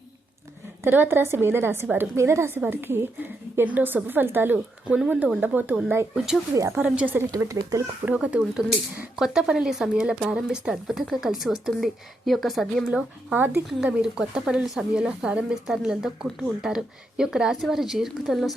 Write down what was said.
తర్వాత రాశి మీనరాశి వారు. మీనరాశి వారికి ఎన్నో శుభ ఫలితాలు మున్ముందు ఉండబోతూ ఉన్నాయి. ఉద్యోగ వ్యాపారం చేసేటటువంటి వ్యక్తులకు పురోగతి ఉంటుంది. కొత్త పనులు ఈ సమయంలో ప్రారంభిస్తే అద్భుతంగా కలిసి వస్తుంది. ఈ యొక్క సమయంలో ఆర్థికంగా మీరు కొత్త పనుల సమయంలో ప్రారంభిస్తారు, నిలదొక్కుంటూ ఉంటారు. ఈ యొక్క రాశి వారి జీవితంలో.